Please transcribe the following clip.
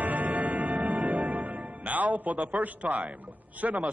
Now, for the first time, Cinema.